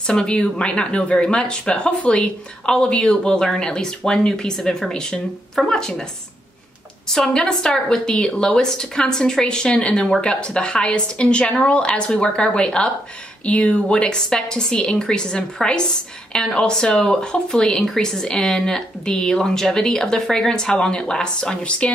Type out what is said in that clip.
Some of you might not know very much, but hopefully all of you will learn at least one new piece of information from watching this. So I'm gonna start with the lowest concentration and then work up to the highest. In general, as we work our way up, you would expect to see increases in price and also hopefully increases in the longevity of the fragrance, how long it lasts on your skin.